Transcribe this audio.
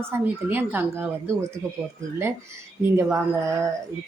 சமயத்துலேயும் கங்கா வந்து ஒத்துக்க போகிறது இல்லை. நீங்கள் வாங்க, இது.